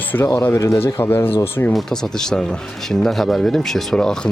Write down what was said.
Süre ara verilecek, haberiniz olsun yumurta satışlarına. Şimdiden haber vereyim ki sonra.